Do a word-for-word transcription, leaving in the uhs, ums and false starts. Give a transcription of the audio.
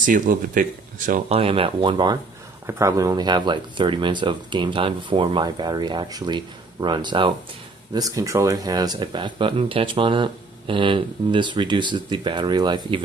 See a little bit bigger. So I am at one bar. I probably only have like thirty minutes of game time before my battery actually runs out. This controller has a back button attachment on it, and this reduces the battery life even.